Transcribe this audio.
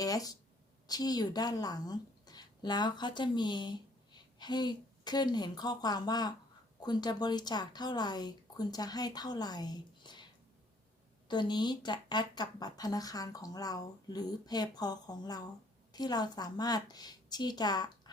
S ที่อยู่ด้านหลัง แล้วเขาจะมีให้ขึ้นเห็นข้อความว่า คุณจะบริจาคเท่าไหร่ คุณจะให้เท่าไหร่ ตัวนี้จะ add กับบัตรธนาคารของเราหรือ PayPal ของเรา ที่เราสามารถที่จะ